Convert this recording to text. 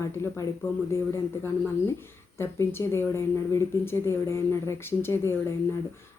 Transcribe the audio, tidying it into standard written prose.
వాటిలో పడిపోము. దేవుడు ఎంతగానో మనల్ని తప్పించే దేవుడై ఉన్నాడు, విడిపించే దేవుడై ఉన్నాడు, రక్షించే దేవుడై ఉన్నాడు.